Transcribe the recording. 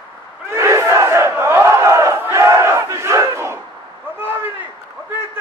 Prisežem da odanost, vjernost i žrtvu! Domovini, obitelji.